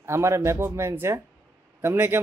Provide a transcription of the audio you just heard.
અમારે makeup main છે. તમને કેમ?